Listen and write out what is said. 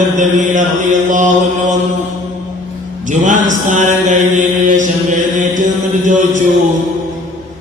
റളിയല്ലാഹു അൻഹു വന്നു. ജുമാ നിസ്കാരം കഴിഞ്ഞതിന് ശേഷം എഴുന്നേറ്റ് നിന്നിട്ട് ചോദിച്ചു,